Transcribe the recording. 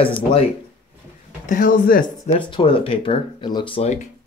Is light. What the hell is this? That's toilet paper, it looks like.